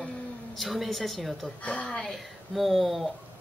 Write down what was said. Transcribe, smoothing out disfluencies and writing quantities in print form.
証明写真を撮って、もう。